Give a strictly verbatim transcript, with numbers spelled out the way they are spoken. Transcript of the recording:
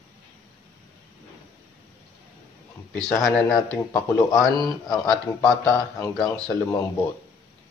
Umpisahan na nating pakuluan ang ating pata hanggang sa lumambot.